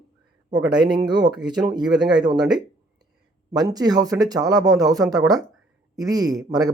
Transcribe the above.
ఒక డైనింగ్, ఒక కిచెను ఈ విధంగా అయితే ఉందండి. మంచి హౌస్ అండి, చాలా బాగుంది హౌస్ అంతా కూడా. ఇది మనకి.